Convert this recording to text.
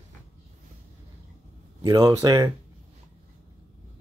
You know what I'm saying?